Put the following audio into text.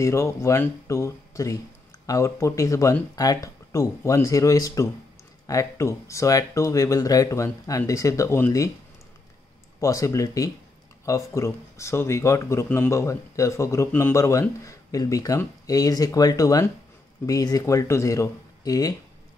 0 1 2 3. Output is 1 at 2, 1 0 is 2 at 2. So at 2 we will write 1, and this is the only possibility of group. So we got group number 1. Therefore group number 1 will become A is equal to 1, B is equal to 0, A.